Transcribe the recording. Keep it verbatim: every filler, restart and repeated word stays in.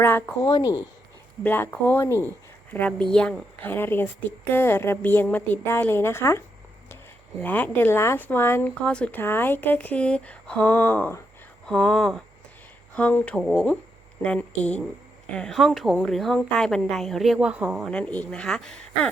Balcony balcony ระเบียง ให้นักเรียนสติกเกอร์ระเบียงมาติดได้เลยนะคะ และ the last one ข้อสุดท้ายก็คือ hall hall ห้องโถงนั่นเองอ่าห้องโถงหรือห้องใต้บันไดเรียกว่า hall นั่นเองนะคะอ่ะ